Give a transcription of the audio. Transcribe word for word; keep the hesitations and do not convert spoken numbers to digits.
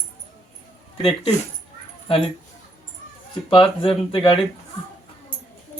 ती एकटीच आणि ती पाच जण ते गाडीत.